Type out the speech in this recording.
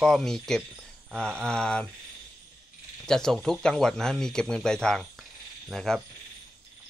ก็มีเก็บ จัดส่งทุกจังหวัดนะฮะมีเก็บเงินปลายทาง นะครับ